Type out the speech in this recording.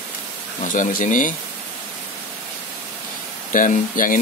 Masukkan ke sini. Dan yang ini.